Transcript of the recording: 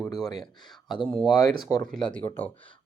വീട് പറയുക. അത് 3000 സ്ക്വയർ ഫീറ്റിലധികം കേട്ടോ.